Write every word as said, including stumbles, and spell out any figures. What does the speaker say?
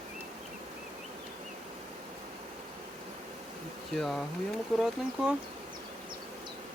Підтягуємо акуратненько.